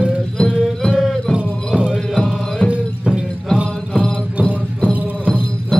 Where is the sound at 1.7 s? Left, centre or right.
Centre.